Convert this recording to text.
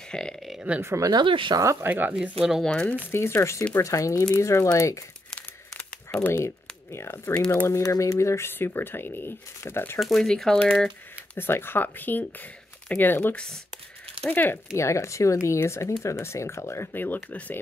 Okay, and then from another shop, I got these little ones. These are super tiny. These are like probably, yeah, 3 millimeter maybe. They're super tiny. Got that turquoisey color, this like hot pink. Again, it looks, I think I got, yeah, I got two of these. I think they're the same color. They look the same.